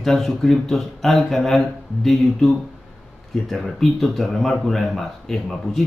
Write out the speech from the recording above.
Están suscriptos al canal de YouTube, que te repito, te remarco una vez más, es Mapuchito.